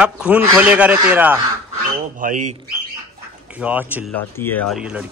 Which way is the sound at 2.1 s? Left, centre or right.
Right.